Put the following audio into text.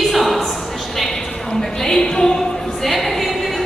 Einsatz erstreckt sich vom Begleithund für Sehbehinderte.